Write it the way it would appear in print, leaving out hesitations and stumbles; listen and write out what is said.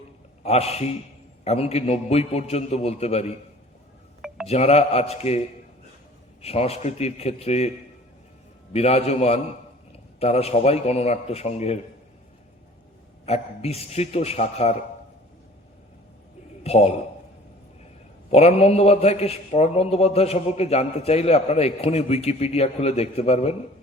80 এমনকি 90 পর্যন্ত বলতে পারি, যারা আজকে সংস্কৃতির ক্ষেত্রে বিরাজমান, তারা সবাই গণনাট্য সংঘের এক বিস্তৃত শাখার ফল। পরাণ বন্দ্যোপাধ্যায় সম্পর্কে জানতে চাইলে আপনারা এক্ষুনি উইকিপিডিয়া খুলে দেখতে পারবেন।